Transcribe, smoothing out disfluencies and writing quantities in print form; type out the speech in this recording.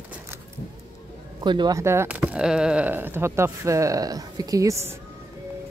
كل واحدة تحطها في كيس.